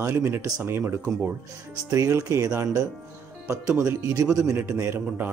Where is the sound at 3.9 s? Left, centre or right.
Right.